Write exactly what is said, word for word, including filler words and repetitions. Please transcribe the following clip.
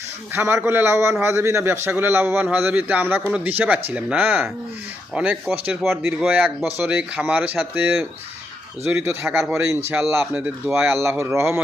খামার করলে লাভবান হওয়া যাবে না ব্যবসা করলে লাভবান হওয়া যাবে, তা আমরা কোনো দিশে পাচ্ছিলাম না। অনেক কষ্টের পর দীর্ঘ এক বছর এই খামারের সাথে জড়িত থাকার পরে ইনশাআল্লাহ আপনাদের দোয়ায়, আল্লাহর রহমত।